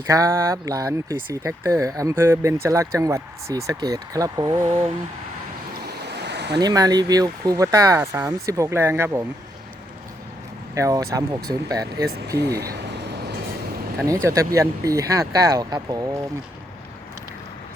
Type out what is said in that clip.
ครับหลาน PC Tractor อำเภอเบญจลักษ์จังหวัดศรีสะเกษครับผม วันนี้มารีวิวคูโบต้า 36 แรงครับผม L 3608 SP คันนี้จดทะเบียนปี 59 ครับผม